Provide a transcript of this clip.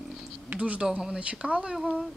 Дуже довго вони чекали його.